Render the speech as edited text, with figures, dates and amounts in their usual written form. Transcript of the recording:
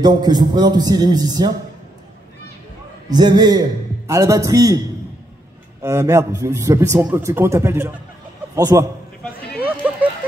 Donc, je vous présente aussi les musiciens. Vous avez à la batterie... Merde, je sais plus son... Comment t'appelles déjà? François.